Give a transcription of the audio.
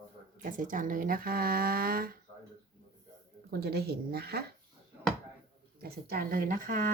จัดใส่จานเลยนะคะ คุณจะได้เห็นนะคะ จัดใส่จานเลยนะคะ